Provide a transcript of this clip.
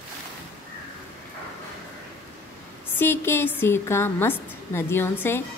C K caeca मस्त नदियों से।